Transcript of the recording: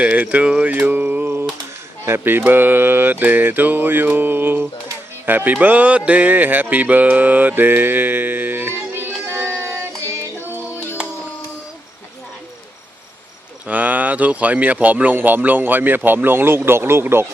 To you. Happy birthday to you. Happy birthday, happy birthday. สาธุขอให้เมียผอมลงผอมลงขอให้เมียผอมลงลูกดกลูกดก